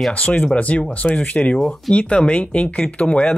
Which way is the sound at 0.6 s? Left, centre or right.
Left.